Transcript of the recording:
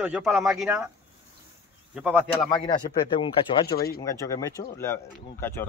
Yo para la máquina, yo para vaciar la máquina siempre tengo un cacho gancho, ¿veis? Un gancho que me echo, un cacho.